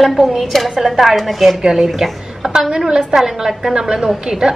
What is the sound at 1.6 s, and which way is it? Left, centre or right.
A woman's voice, centre.